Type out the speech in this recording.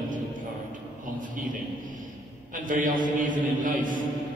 Part of healing. And very often even in life.